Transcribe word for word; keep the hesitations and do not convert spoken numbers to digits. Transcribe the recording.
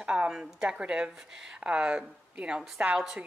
um, decorative, uh, you know, style to